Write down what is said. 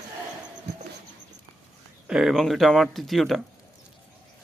এবং এটা আমার তৃতীয়টা।